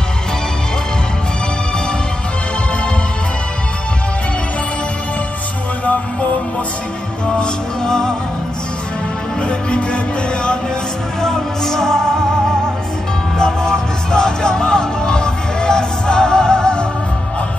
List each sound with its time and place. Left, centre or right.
7.8 s music: centre
9.4 s music: left
11.1 s music: centre
13.4 s music: centre